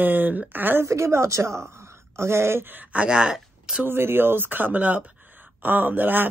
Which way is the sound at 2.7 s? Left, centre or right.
Right.